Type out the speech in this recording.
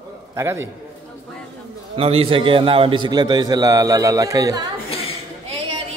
¿La Katy? No dice que andaba en bicicleta, dice la aquella.